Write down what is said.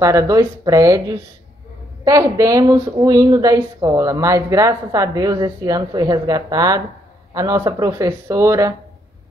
Para dois prédios. Perdemos o hino da escola, mas graças a Deus esse ano foi resgatado. A nossa professora